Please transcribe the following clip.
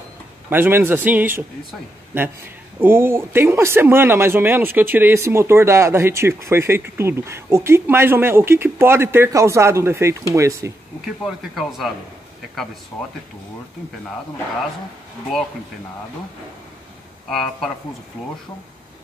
Mais ou menos assim, isso? É isso aí. Né? Tem uma semana mais ou menos que eu tirei esse motor da retífica, foi feito tudo. O que mais ou menos, o que pode ter causado um defeito como esse? O que pode ter causado é cabeçote torto, empenado no caso, bloco empenado, parafuso frouxo.